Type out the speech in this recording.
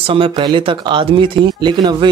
समय पहले तक आदमी थी, लेकिन अब वे